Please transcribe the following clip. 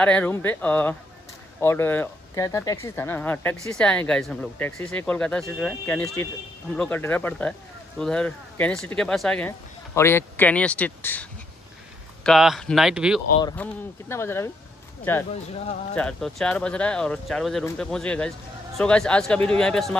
आ रहे हैं रूम पे। और क्या था, टैक्सी था ना, हाँ टैक्सी से आए हैं गाइस हम लोग। टैक्सी से कोलकाता से जो है कैनी स्ट्रीट हम लोग का डेरा पड़ता है, तो उधर कैनी स्ट्रीट के पास आ गए हैं। और यह कैनी स्ट्रीट का नाइट व्यू। और हम कितना बज रहा है अभी? चार, तो 4 बज रहा है और 4 बजे रूम पे पहुंच गए guys. So guys आज का वीडियो यहाँ पे समाप्त।